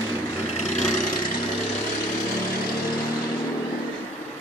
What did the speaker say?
(no speech)